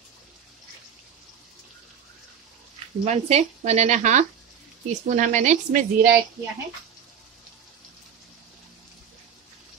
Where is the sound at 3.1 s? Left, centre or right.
Right.